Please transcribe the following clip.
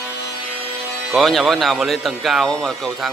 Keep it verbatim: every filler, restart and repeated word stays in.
Có nhà bác nào mà lên tầng cao mà cầu thang.